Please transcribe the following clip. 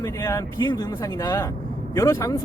대한 비행 동영상이나 여러 장소.